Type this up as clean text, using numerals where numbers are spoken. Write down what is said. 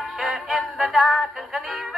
In the dark and can even.